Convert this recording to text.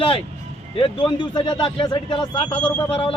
आहे. हे 2 दिवसाच्या दाखल्यासाठी त्याला 60,000 रुपये भरावं.